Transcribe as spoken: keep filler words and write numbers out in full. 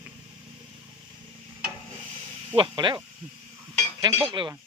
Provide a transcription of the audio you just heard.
ว้าพอแล้ว แข็งปุ๊กเลยว่ะ